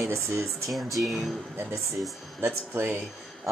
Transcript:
This is TMG, and this is Let's Play.